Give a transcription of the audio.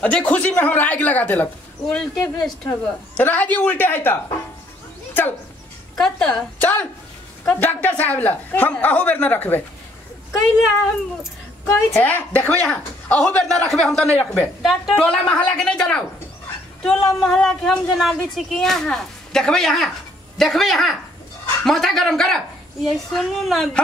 जे खुशी में हमरा आगि लगा देलक। उल्टे बेस्ट हब। रह दी उल्टे है त चल। कत चल डॉक्टर साहब ला हम अहू बेर न रखबे। कैला हम कहै छी है देखबे यहाँ अहू बेर न रखबे हम त नहीं रखबे। डॉक्टर टोला मोहल्ला के नहीं जनाऊ। टोला मोहल्ला के हम जनाबै छी कि यहाँ देखबे यहाँ देखबे यहाँ माथा गरम कर। ये सुनू ना।